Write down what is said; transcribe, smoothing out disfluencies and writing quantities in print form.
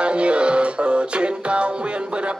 Nhờ ở trên cao nguyên với.